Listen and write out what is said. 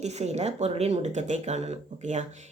திசையில் பொருளின் முடுக்கத்தை காணணும். ஓகேயா?